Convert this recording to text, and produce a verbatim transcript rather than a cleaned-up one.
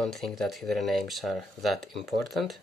Don't think that their names are that important.